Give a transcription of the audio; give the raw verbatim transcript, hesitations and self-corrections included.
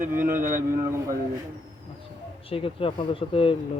বিভিন্ন জায়গায় বিভিন্ন রকম কাজে যেতাম। আচ্ছা, সেই ক্ষেত্রে আপনাদের সাথে।